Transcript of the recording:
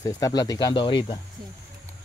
Se está platicando ahorita. Sí.